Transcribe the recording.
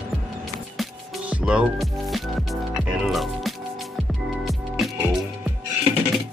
Slow and low. Oh.